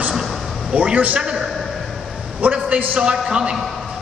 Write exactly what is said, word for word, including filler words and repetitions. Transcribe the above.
Or your senator? What if they saw it coming?